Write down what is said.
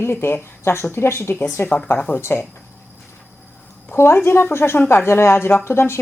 দিল্লিতে 483টি case record করা হয়েছে। খোয়াই জেলা প্রশাসন কার্যালয়ে আজ রক্তদান।